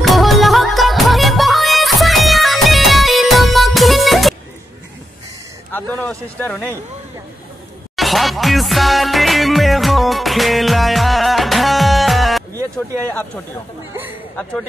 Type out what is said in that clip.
आप दोनों सिस्टर हो नहीं? हक साली में हो खेला आधा। ये छोटी है, आप छोटी हो? आप छोटी।